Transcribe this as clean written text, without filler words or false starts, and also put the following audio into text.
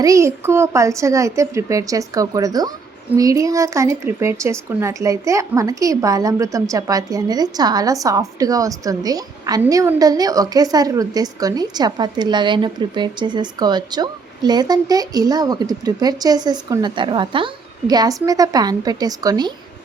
మరీ ఎక్కువ పల్చగా అయితే ప్రిపేర్ చేసుకోకూడదు. మీడియంగా కానీ ప్రిపేర్ చేసుకున్నట్లయితే మనకి బాలామృతం చపాతీ అనేది చాలా సాఫ్ట్గా వస్తుంది. అన్ని ఉండల్ని ఒకేసారి రుద్దేసుకొని చపాతీలాగైనా ప్రిపేర్ చేసేసుకోవచ్చు. లేదంటే ఇలా ఒకటి ప్రిపేర్ చేసేసుకున్న తర్వాత గ్యాస్ మీద ప్యాన్ పెట్టేసుకొని.